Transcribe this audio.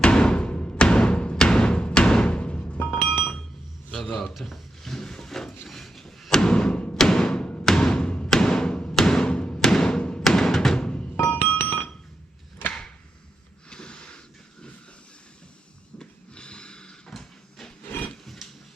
Gaz altı.